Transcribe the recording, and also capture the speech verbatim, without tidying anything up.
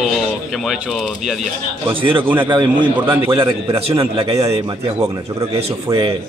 Que hemos hecho día a día. Considero que una clave muy importante fue la recuperación ante la caída de Matías Wagner. Yo creo que eso fue.